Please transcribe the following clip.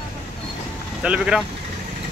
चल विक्रम।